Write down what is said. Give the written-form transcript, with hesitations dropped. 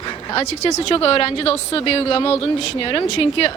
Açıkçası çok öğrenci dostu bir uygulama olduğunu düşünüyorum. Çünkü